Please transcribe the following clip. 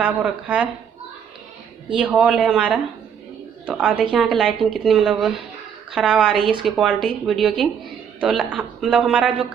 खराब हो रखा है। ये हॉल है हमारा। तो आप देखिए यहाँ की लाइटिंग कितनी मतलब ख़राब आ रही है, इसकी क्वालिटी वीडियो की। तो मतलब हमारा जो।